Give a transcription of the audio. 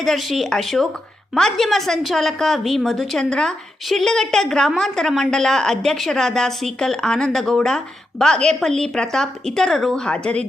ಕಾರ್ಯದರ್ಶಿ ಅಶೋಕ್, ಮಾಧ್ಯಮ ಸಂಚಾಲಕ ವಿ ಮಧುಚಂದ್ರ, ಶಿಡ್ಲಘಟ್ಟ ಗ್ರಾಮಾಂತರ ಮಂಡಲ ಅಧ್ಯಕ್ಷರಾದ ಸೀಕಲ್ ಆನಂದಗೌಡ, ಬಾಗೇಪಲ್ಲಿ ಪ್ರತಾಪ್ ಇತರರು ಹಾಜರಿದ್ದರು.